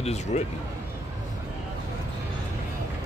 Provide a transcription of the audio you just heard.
It is written.